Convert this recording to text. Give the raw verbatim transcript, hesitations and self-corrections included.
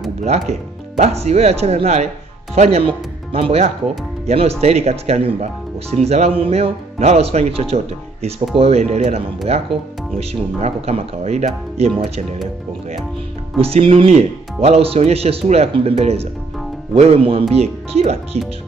Gubu lake, basi wewe achana naye, fanya mambo yako yanayostahili katika nyumba, usimdharau mumeo na wala usifanye chochote isipokuwa wewe endelea na mambo yako, mheshimu mume wako kama kawaida, yeye mwache endelee kuongea. Usimnunie wala usionyeshe sura ya kumbembeleza. Wewe mwambie kila kitu.